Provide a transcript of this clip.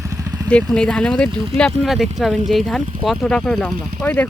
দেখুন এই ধানের মধ্যে ঢুকলে আপনারা দেখতে পাবেন যে এই ধান কতটা করে লম্বা। ওই দেখুন।